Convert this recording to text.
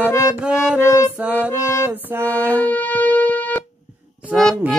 रे ग रे सा रे सा। संगे।